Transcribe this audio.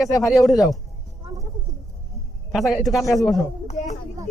আছে, ফারিয়া উঠে যাও, একটু কাছাকাছি বসো।